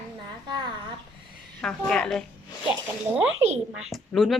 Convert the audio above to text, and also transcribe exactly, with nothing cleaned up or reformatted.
นะครับ อ่ะแกะเลย แกะกันเลยมา ลุ้นว่า